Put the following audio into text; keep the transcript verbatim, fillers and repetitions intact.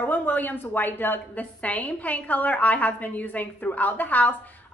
Sherwin-Williams White Duck, the same paint color I have been using throughout the house.